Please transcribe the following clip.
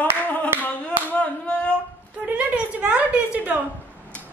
Taste വേറെ taste കേട്ടോ.